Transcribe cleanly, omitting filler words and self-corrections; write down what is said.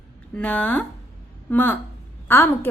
ನ, ಮ. ಆ ಮುಖ್ಯ.